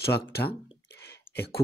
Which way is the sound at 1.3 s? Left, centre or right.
Left.